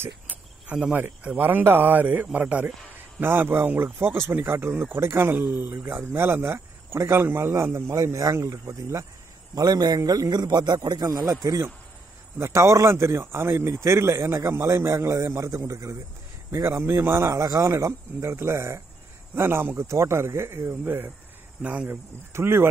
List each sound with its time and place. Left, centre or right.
0.7 s speech: right
3.2 s speech: right
6.1 s a man's voice: right
9.6 s a man's voice: right
12.4 s a man's voice: right
16.6 s a man's voice: right
17.4 s speech: right
17.6 s a man's voice: right